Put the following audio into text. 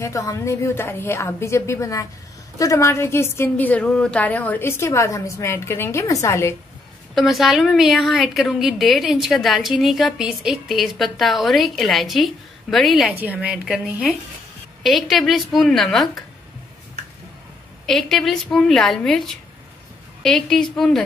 है तो हमने भी उतारी है, आप भी जब भी बनाएं तो टमाटर की स्किन भी ज़रूर उतारें। और इसके बाद हम इसमें ऐड करेंगे मसाले। तो मसालों में मैं यहाँ ऐड करूँगी 1.5 इंच का दालचीनी का पीस, एक तेज़ पत्ता और एक इलायची, बड़ी इलायची हमें ऐड करनी है, 1 टेबलस्पून नमक, 1 टेबलस्पून लाल मिर्च, 1 टीस्पून।